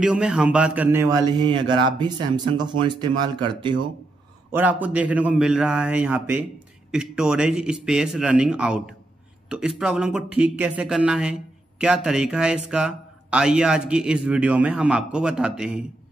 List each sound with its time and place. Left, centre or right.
0.0 s a man's voice: centre
4.5 s a man's voice: centre